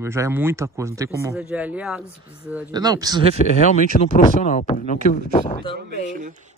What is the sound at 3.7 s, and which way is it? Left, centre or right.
Speech, left.